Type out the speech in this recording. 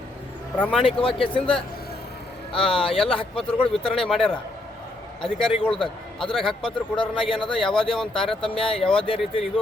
ಪ್ರಾಮಾಣಿಕವಾಗಿ ಕೇಸಿಂದ ಎಲ್ಲ ಹಕ್ಕುಪತ್ರಗಳು ವಿತರಣೆ ಮಾಡ್ಯಾರ ಅಧಿಕಾರಿಗಳ್ದಾಗ. ಅದ್ರಾಗ ಹಕ್ಕುಪತ್ರ ಕೊಡೋರ್ನಾಗ ಏನದ, ಯಾವುದೇ ಒಂದು ತಾರತಮ್ಯ, ಯಾವುದೇ ರೀತಿ ಇದು.